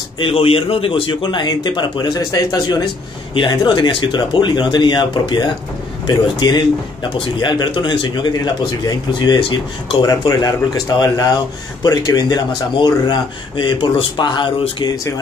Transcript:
El gobierno negoció con la gente para poder hacer estas estaciones y la gente no tenía escritura pública, no tenía propiedad. Pero tienen la posibilidad, Alberto nos enseñó que tiene la posibilidad inclusive de decir, cobrar por el árbol que estaba al lado, por el que vende la mazamorra, por los pájaros que se van.